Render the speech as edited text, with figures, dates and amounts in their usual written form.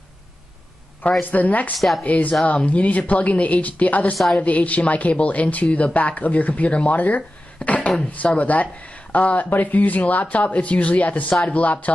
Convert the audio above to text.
Alright, so the next step is you need to plug in the other side of the HDMI cable into the back of your computer monitor. Sorry about that. But if you're using a laptop, it's usually at the side of the laptop.